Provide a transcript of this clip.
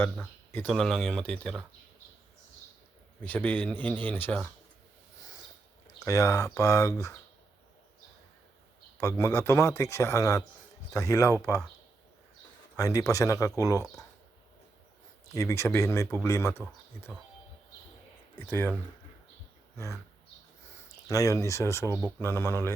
Na. Ito na lang yung matitira. Ibig sabihin, in-in siya. Kaya pag mag-automatic siya angat, kahilaw pa, hindi pa siya nakakulo, ibig sabihin may problema to. Ito. Ito yun. Yan. Ngayon, isusubok na naman ulit.